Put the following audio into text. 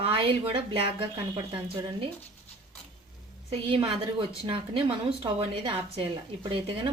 Oil కూడా బ్లాక్గా కనపడుతుంది చూడండి. సో ఈ మాదిరిగా వచ్చినాకనే మనం స్టవ్ అనేది ఆఫ్ చేయాలి. ఇప్పుడైతే కనుక.